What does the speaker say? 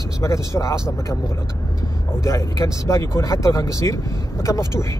سباقات السرعة أصلا مكان مغلق أو دائري، كان السباق يكون حتى لو كان قصير مكان مفتوح.